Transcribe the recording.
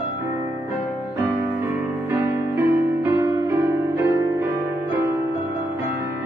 (no speech)